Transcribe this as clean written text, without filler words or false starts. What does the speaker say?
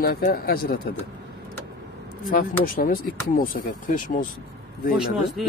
Aka ajratadi. FAF mashinamiz ikki mos aka, qo'sh mos deyiladi.